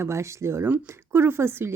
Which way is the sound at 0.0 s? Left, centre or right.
Right.